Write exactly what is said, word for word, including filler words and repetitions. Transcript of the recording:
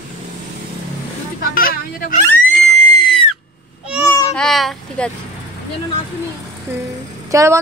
হ্যাঁ ঠিক আছে, যেন না শুনি। হুম চলো।